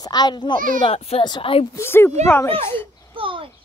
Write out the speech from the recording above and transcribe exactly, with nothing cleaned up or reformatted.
I did not do that first. I super promise. Boy.